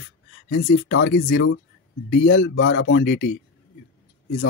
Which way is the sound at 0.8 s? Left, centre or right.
Left.